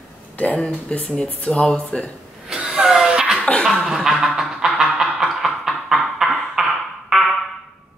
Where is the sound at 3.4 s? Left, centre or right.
Left.